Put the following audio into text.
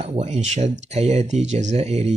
وإنشاد أيادي جزائرية.